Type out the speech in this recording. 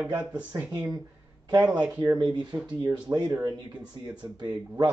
I've got the same Cadillac here maybe 50 years later, and you can see it's a big rust.